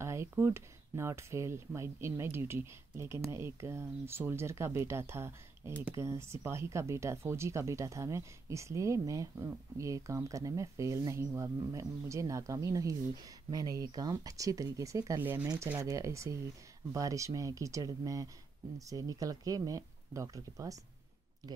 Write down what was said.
I could not fail in my duty. लेकिन मैं एक सोल्जर का बेटा था, एक सिपाही का बेटा, फ़ौजी का बेटा था मैं, इसलिए मैं ये काम करने में फ़ेल नहीं हुआ, मुझे नाकामी नहीं हुई। मैंने ये काम अच्छे तरीके से कर लिया। मैं चला गया ऐसे ही बारिश में, कीचड़ में से निकल के मैं डॉक्टर के पास।